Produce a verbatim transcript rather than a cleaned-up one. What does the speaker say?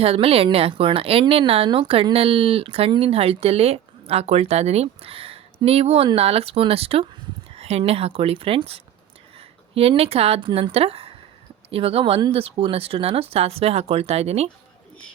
ಆದಮೇಲೆ ಎಣ್ಣೆ ಹಾಕೋಣ. ಎಣ್ಣೆ ನಾನು ಕಣ್ಣಲ್ಲಿ ಕಣ್ಣಿನ ಅಳತೆಯಲ್ಲೇ ಹಾಕ್ಕೊಳ್ತಾ ಇದ್ದೀನಿ. ನೀವು ಒಂದು ನಾಲ್ಕು ಸ್ಪೂನಷ್ಟು ಎಣ್ಣೆ ಹಾಕ್ಕೊಳ್ಳಿ ಫ್ರೆಂಡ್ಸ್. ಎಣ್ಣೆ ಕಾದ ನಂತರ ಇವಾಗ ಒಂದು ಸ್ಪೂನಷ್ಟು ನಾನು ಸಾಸಿವೆ ಹಾಕ್ಕೊಳ್ತಾ ಇದ್ದೀನಿ.